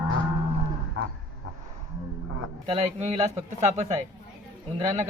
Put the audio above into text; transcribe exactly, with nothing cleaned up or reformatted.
त्याला एकमेव इलाज फक्त सापच आहे. उंदरांना.